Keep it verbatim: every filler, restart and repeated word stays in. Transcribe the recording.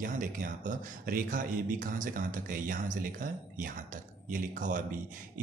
यहाँ देखें आप, रेखा ए बी कहाँ से कहाँ तक है, यहाँ से लेकर यहाँ तक, ये लिखा हुआ बी।